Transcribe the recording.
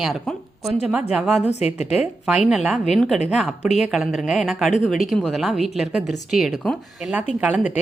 இருக்கும். கொஞ்சமாக ஜவ்வாதும் சேர்த்துட்டு ஃபைனலாக வெண்கடுகை அப்படியே கலந்துருங்க. ஏன்னா கடுகு வெடிக்கும் போதெல்லாம் வீட்டில் இருக்க திருஷ்டி எடுக்கும். எல்லாத்தையும் கலந்துட்டு.